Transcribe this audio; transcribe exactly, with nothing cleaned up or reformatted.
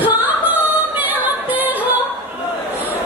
ख्वाबों में आते हो।